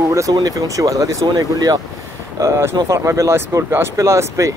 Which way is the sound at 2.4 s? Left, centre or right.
Right.